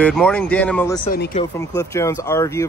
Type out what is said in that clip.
Good morning, Dan and Melissa. Nico from Cliff Jones RV.